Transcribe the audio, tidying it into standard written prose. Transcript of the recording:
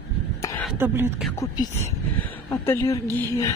Таблетки купить от аллергии.